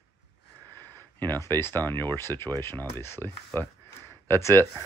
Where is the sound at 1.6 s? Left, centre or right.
Left.